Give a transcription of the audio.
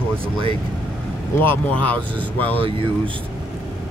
Towards the lake. A lot more houses as well are used.